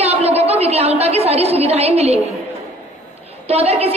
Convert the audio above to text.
आप लोगों को विकलांगता की सारी सुविधाएं मिलेंगी। तो अगर किसी